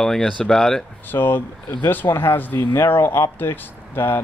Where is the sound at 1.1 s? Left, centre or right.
Left.